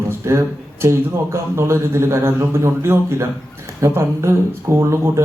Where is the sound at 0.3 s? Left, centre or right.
Right.